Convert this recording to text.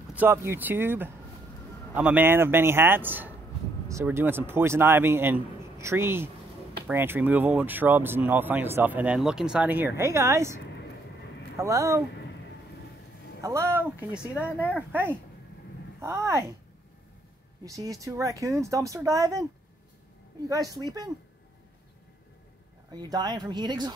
What's up, YouTube? I'm a man of many hats. So we're doing some poison ivy and tree branch removal with shrubs and all kinds of stuff. And then look inside of here. Hey guys. Hello. Hello. Can you see that in there? Hey. Hi. You see these two raccoons dumpster diving? Are you guys sleeping? Are you dying from heat exhaustion?